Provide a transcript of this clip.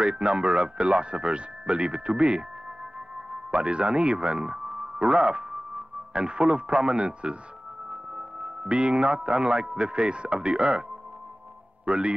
Great number of philosophers believe it to be, but is uneven, rough, and full of prominences, being not unlike the face of the earth, relieved.